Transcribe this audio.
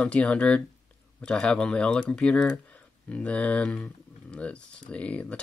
1700, which I have on my other computer. And then let's see, the